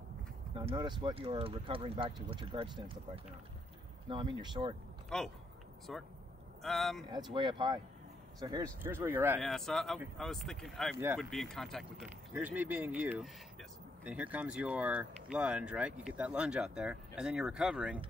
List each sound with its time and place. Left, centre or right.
0.6 s speech: centre
4.1 s speech: right
5.1 s speech: centre
7.3 s speech: centre
9.4 s speech: centre